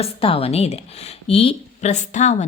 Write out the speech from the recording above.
ಪ್ರಸ್ತಾವನೆ ಇದೆ. ಈ ಪ್ರಸ್ತಾವನೆ.